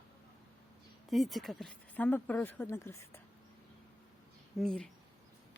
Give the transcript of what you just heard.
Дивіться, яка красота. Сама превосходна красота в мире.